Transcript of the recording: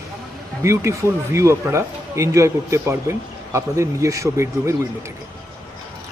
Beautiful view আপনারা enjoy করতে পারবেন আপনাদের নিজস্ব বেডরুমের উইন্ডো থেকে।